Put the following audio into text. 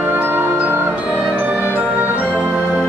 (no speech)